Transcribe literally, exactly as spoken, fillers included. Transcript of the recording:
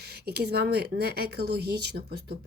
які з вами не екологічно поступають.